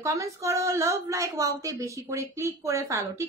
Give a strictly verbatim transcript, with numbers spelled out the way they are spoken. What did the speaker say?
Comments করো, love like ওয়াওতে বেশি করে ক্লিক করে ফেলো, ঠিক।